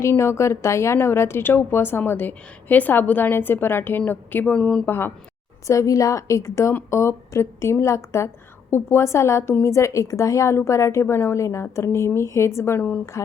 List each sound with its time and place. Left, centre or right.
0.0 s a woman's voice: left; by 4.8 s centre
4.9 s a woman's voice: left
5.6 s a woman's voice: left
13.2 s a sound: left